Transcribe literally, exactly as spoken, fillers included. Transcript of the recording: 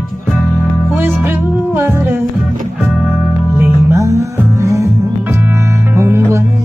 With blue water, lay my hand on the.